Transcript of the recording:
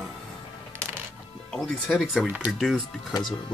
All these headaches that we produce because